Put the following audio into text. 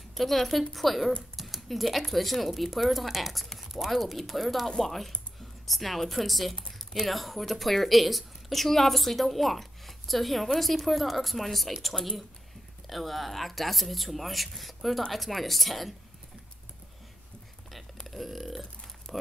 So I'm going to pick player, the X position will be player.x, Y will be player.y. So now it prints it, you know, where the player is, which we obviously don't want. So here, I'm going to say player.x minus like 20. Oh, that's a bit too much. Player.x minus 10.